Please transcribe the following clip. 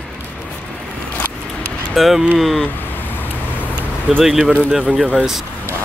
Jeg ved ikke lige, hvordan det her fungerer faktisk.